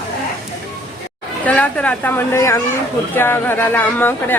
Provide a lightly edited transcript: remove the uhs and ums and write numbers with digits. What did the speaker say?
चला तर आता मंडळी, आम्ही पुढच्या घराला अम्माकडे.